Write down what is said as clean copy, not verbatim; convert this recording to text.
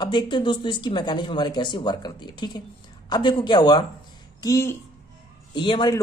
अब देखते हैं दोस्तों इसकी मैकेनिज्म हमारे कैसे वर्क करती है, ठीक है। अब देखो क्या हुआ कि ये हमारी।